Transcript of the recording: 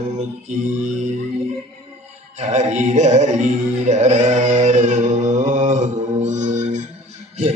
Mickey ஹரிரரிரரோ.